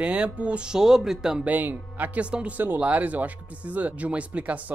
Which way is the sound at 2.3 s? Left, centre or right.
Right.